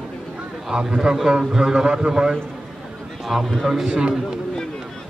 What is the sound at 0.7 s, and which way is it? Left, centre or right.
A man's voice, right.